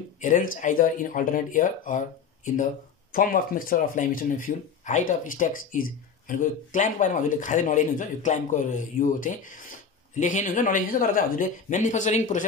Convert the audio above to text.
Arranged either in alternate air or in the form of mixture of limestone and fuel. Height of stacks is भनेको क्ल्याम्पको बारेमा हजुरले खासै नलेख्नु हुन्छ। यो क्ल्याम्पको यो चाहिँ लेखे हुन्छ, नलेखे हुन्छ, तर चाहिँ हजुरले म्यानुफ्याक्चरिङ प्रोसेस।